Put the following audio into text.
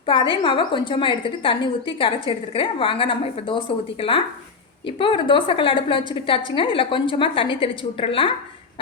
இப்போ அதே மாவை கொஞ்சமாக எடுத்துகிட்டு தண்ணி ஊற்றி கரைச்சி எடுத்துருக்கிறேன். வாங்க நம்ம இப்போ தோசை ஊற்றிக்கலாம். இப்போ ஒரு தோசைக்கல் அடுப்பில் வச்சுக்கிட்டாச்சுங்க. இதில் கொஞ்சமாக தண்ணி தெளித்து விட்டுறலாம்.